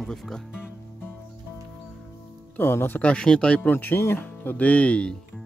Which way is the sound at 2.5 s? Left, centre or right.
Left.